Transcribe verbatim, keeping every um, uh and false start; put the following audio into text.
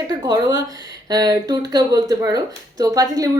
একটা ঘরোয়া টোটকা বলতে পারো। তো পাতিলেবুর।